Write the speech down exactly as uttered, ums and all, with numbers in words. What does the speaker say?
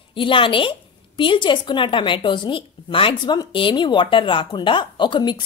ఇలానే పీల్ చేసుకున్న టమాటోస్ని మ్యాక్సిమం ఏమీ వాటర్ రాకుండా ఒక మిక్స్.